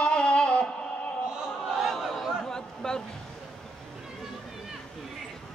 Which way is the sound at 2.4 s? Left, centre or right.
Centre.